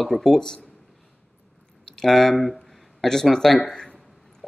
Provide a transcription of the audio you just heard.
Reports. I just want to thank